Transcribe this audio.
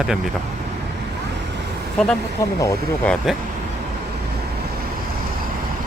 됩니다. 서남부터미널 어디로 가야 돼?